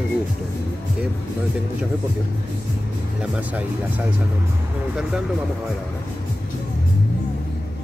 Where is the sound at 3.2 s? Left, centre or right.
Centre.